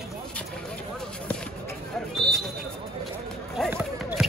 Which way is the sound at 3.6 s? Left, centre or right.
Centre.